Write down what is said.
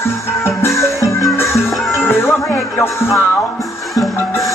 หรือว่าพระเอกหยกขาว